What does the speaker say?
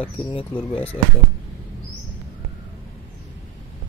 Ini telur BSF ya.